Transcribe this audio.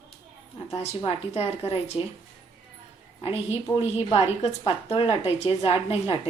आता अशी वाटी तयार करायची आणि ही पोळी ही बारीकच पातळ लाटायची, जाड नाही लाटायची.